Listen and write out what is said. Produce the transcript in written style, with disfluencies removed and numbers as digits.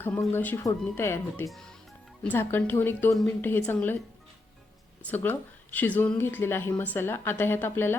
खमंग अशी फोडणी तयार होते. झाकण ठेवून एक 2 मिनटं हे चांगलं सगळं शिजवून घेतलेलं आहे मसाला. आता ह्यात आपल्याला